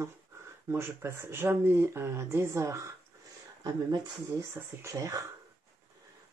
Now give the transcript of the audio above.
Moi, je passe jamais des heures à me maquiller, ça c'est clair.